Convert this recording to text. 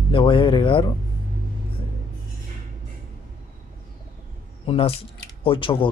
Le voy a agregar unas 8 gotas.